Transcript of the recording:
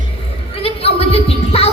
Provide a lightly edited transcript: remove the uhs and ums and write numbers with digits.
นี่เอาไปติดเป้า